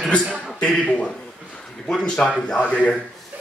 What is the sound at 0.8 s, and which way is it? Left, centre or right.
Speech, left.